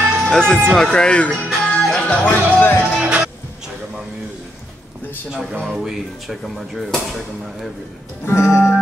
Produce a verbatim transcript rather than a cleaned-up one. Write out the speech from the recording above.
That shit smell crazy. That's the orange effect. Check out my music. This shit Check out my weed. Check out my drill. Check out my everything.